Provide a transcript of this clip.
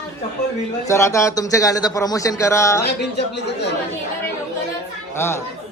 Sir, आता तुमच्या गाण्याचं प्रमोशन करा. हा.